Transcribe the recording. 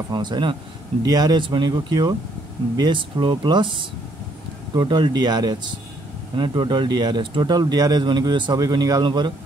आउँछ, हैन। डिआरएच भनेको के हो? Base flow plus total DRH, हैन। टोटल डिआरएच भनेको यो सबैको निकाल्नु पर्यो।